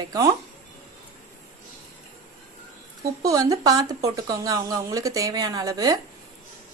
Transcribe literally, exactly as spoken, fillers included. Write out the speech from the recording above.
கிடைக்கும். உப்பு வந்து பார்த்து போட்டுக்கோங்க, அவங்க அவங்களுக்கு தேவையான அளவு.